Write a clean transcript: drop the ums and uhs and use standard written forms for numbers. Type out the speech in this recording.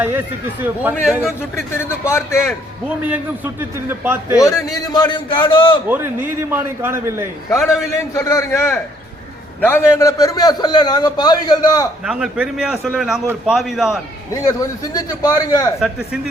இயேசு கிறிஸ்து. பூமி எங்கும் சுற்றி திரிந்து பார்த்தேன். பூமி எங்கும் சுற்றி திரிந்து பார்த்தேன். ஒரு நீதிமானையும் காணோம். ஒரு நீதிமானை காணவில்லை. காணவில்லைன்னு சொல்றாருங்க. நாங்க எங்களை பெருமையா சொல்ல, நாங்க பாவிகள் தான். நாங்கள் பெருமையாக சொல்ல, நாங்கள் ஒரு பாவிதான். நீங்க கொஞ்சம் சிந்திச்சு பாருங்க. சற்று சிந்தி.